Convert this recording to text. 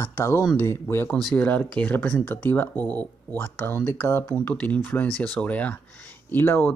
Hasta dónde voy a considerar que es representativa o hasta dónde cada punto tiene influencia sobre A. Y la